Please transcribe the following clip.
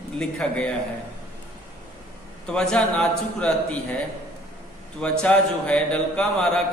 लिखा गया है। त्वचा नाजुक रहती है। त्वचा जो है डलकामारा।